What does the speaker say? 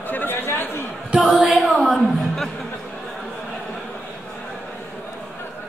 Tohle je on.